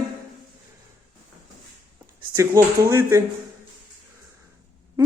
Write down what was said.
Стекло втулити.